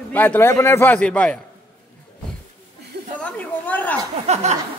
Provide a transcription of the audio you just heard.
Vaya, te lo voy a poner fácil, vaya. Solo amigo morra.